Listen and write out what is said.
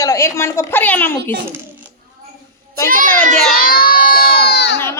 ચલો, એક મણકો ફરી આમાં મૂકીશું. તો અહીં કેટલા વધ્યા? છ. અને આમાં.